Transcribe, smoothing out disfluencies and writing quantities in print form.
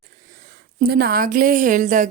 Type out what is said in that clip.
ನಾನು ಆಗಲೇ ಹೇಳ್ದಾಗ.